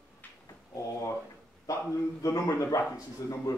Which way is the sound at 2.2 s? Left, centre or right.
Left.